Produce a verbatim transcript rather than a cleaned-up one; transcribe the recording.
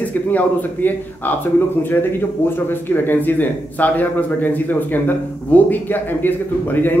कितनी आउट हो सकती है। आप सभी लोग पूछ रहे थे कि जो पोस्ट ऑफिस की वैकेंसीज हैं, साठ हज़ार प्लस वैकेंसीज हैं उसके अंदर, वो भी क्या M T S के थ्रू भरी जाएंगी।